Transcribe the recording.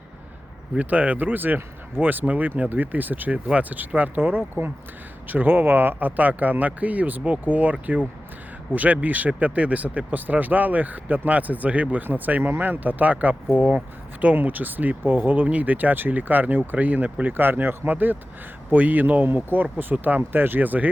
Вітаю, друзі! 8 липня 2024 року. Чергова атака на Київ з боку орків. Уже більше 50 постраждалих, 15 загиблих на цей момент. Атака в тому числі по головній дитячій лікарні України, по лікарні Охматдит, по її новому корпусу. Там теж є загиблі.